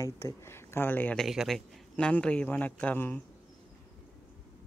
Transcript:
நினைத்து கவலை அடைகிறேன். நன்றி, வணக்கம்.